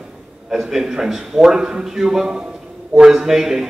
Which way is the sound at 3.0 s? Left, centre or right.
Centre.